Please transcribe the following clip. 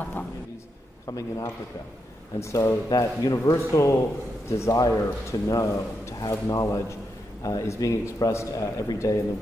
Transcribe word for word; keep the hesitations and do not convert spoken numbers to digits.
Coming in Africa. And so that universal desire to know, to have knowledge, uh, is being expressed uh, every day in the